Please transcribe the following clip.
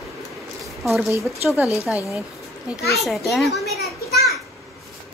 और भाई बच्चों का लेकर आई हूँ एक ये सेट है।